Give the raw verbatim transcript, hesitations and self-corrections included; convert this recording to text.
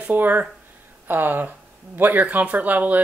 For, uh, what your comfort level is.